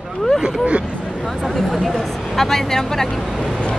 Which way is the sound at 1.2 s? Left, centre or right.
Centre.